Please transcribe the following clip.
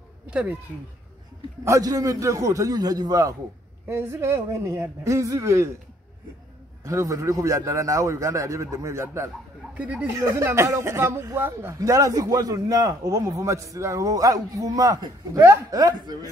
Ntebe ki? Agiremeddeko, tayunya givaako. Enzibe oba eneyadda? Enzibe. Ffe tuli ku byaddala, naawe Uganda yali ebeddemu ebyaddala. Kiridi zino zinamala okuva mu ggwanga. Njala zikuwa zonna, oba omuvuma kisira oba vuma.